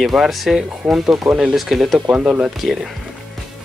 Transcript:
Llevarse junto con el esqueleto cuando lo adquieren.